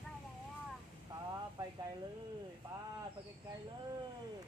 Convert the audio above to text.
ไปแล้ว ครับไปไกลเลยไปไปไกลๆเลย